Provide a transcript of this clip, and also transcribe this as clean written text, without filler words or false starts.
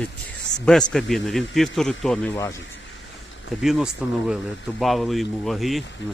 Без кабіни, він 1,5 тонни важить. Кабіну встановили, додали йому ваги.